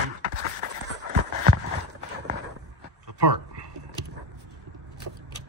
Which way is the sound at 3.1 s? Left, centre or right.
Right.